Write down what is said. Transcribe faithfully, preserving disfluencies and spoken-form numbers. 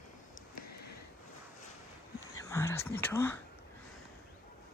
Нема раз нічого.